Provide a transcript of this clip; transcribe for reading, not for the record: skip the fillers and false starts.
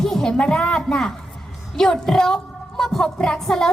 พี่เหมราชน่ะ หยุดรบเมื่อพบรักซะแล้ว